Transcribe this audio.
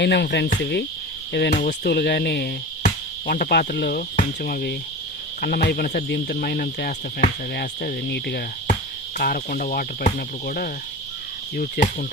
మైనం ఫ్రెండ్స్, ఇవి ఏదైనా వస్తువులు కానీ వంట పాత్రలు కొంచెం అవి కన్నం అయిపోయినా సరే దీంతో మైనంతో వేస్తా ఫ్రెండ్స్. అవి వేస్తే అది నీట్గా కారకుండా వాటర్ పట్టినప్పుడు కూడా యూజ్ చేసుకుంటాం.